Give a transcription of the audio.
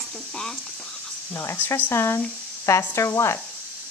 Faster, faster. No extra sound. Faster what?